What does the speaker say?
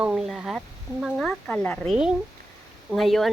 Lahat, mga kalaring. Ngayon.